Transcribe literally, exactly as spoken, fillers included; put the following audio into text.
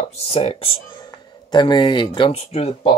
Six. Then we're going to do the box.